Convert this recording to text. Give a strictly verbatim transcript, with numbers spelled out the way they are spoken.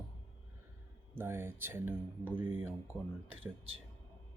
나의 재능, 무료이용권을 드렸지요.